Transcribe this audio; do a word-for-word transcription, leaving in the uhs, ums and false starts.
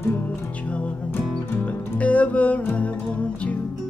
Your charms whenever I want you.